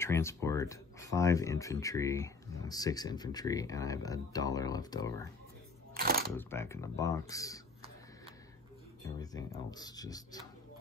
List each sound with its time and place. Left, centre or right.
0.0 s speech: centre
5.9 s coin: right
6.3 s speech: centre
9.0 s speech: centre